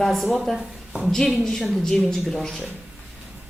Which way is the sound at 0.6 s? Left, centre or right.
Right.